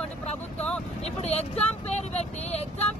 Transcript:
ప్రభుత్వం ఇప్పుడు ఎగ్జామ్ పేరు పెట్టి ఎగ్జామ్.